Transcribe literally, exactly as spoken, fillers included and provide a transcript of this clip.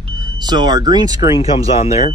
So our green screen comes on there.